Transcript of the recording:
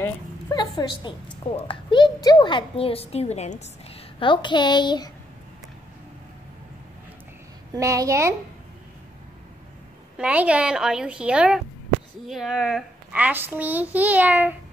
For the first day of school, we do have new students. Okay. Megan? Megan, are you here? Here. Ashley, here.